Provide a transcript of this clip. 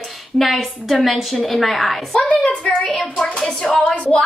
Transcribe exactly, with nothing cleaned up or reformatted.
Nice dimension in my eyes. One thing that's very important is to always wash